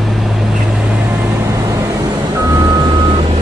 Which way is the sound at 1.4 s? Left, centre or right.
Right.